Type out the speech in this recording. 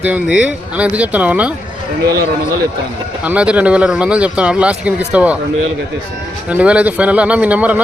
ఉంది అన్న, ఎంత చెప్తున్నావు అన్న? 2200 చెప్తాను. అన్న అయితే 2200 చెప్తున్నాడు. లాస్ట్ కిందకి ఇస్తావా? 2000కి అయితే ఇస్తాను. 2000 అయితే ఫైనల్. అన్న, మీ నెంబర్ అన్న?